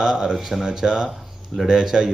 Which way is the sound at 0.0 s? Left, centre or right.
Right.